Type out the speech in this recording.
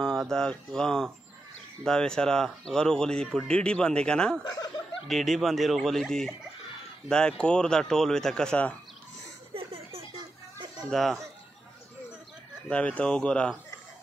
دا غا دا وی سره غرو غلي دي په ډیډي باندې کنه، ډیډي باندې روغلي دي. دا کور دا ټول وی ته کسا دا وی ته وګوره.